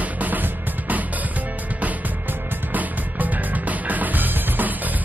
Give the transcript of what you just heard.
(no speech)